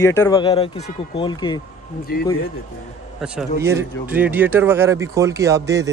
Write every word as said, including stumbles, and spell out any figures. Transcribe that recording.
Radiator वगैरह किसी को खोल के कोई जी दे देते हैं। अच्छा, ये रेडिएटर वगैरह भी खोल के आप दे देते।